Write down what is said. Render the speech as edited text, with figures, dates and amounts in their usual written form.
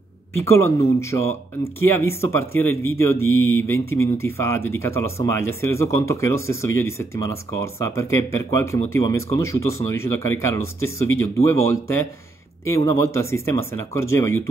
Piccolo annuncio, chi ha visto partire il video di 20 minuti fa dedicato alla Somalia si è reso conto che è lo stesso video di settimana scorsa, perché per qualche motivo a me sconosciuto sono riuscito a caricare lo stesso video due volte e una volta il sistema se ne accorgeva, YouTube.